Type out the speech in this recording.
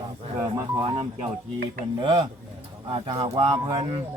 มาขอนำเจ้าที่เพิ่นเด้อ ถ้าหากว่าเพิ่น